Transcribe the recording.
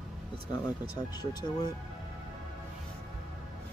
It's got like a texture to it.